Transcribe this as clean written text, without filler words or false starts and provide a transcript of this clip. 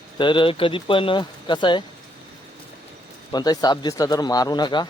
तर कधी पण कसं आहे, कोणताही साप दिसला तर मारू नका.